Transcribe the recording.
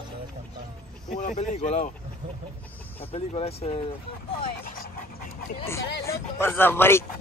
Como la película, oh. La película es. What's up, buddy?